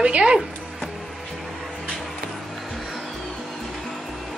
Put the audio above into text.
There we go.